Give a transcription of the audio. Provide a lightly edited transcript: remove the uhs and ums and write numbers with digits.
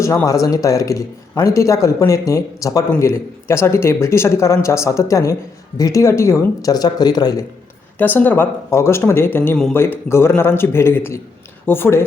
योजना महाराजांनी तयार केली आणि ते त्या कल्पनेने झपाटून गेले. त्यासाठी ते ब्रिटिश अधिकाऱ्यांच्या सातत्याने भेटीगाठी घेऊन चर्चा करीत राहिले. त्या संदर्भात ऑगस्टमध्ये त्यांनी मुंबईत गव्हर्नरांची भेट घेतली व पुढे.